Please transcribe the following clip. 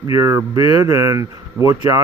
your bid and what you